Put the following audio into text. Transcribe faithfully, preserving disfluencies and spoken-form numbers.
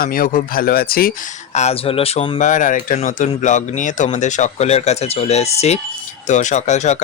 আমিও খুব ভালো আছি। আজ হলো সোমবার, আর একটা নতুন ব্লগ নিয়ে তোমাদের সকলের কাছে চলে এসেছি। তো সকাল সকাল।